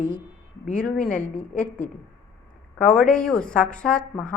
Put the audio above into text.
ಬೀರುವಿನಲ್ಲಿ ಎತ್ತಿಡಿ. ಕವಡೆಯು ಸಾಕ್ಷಾತ್.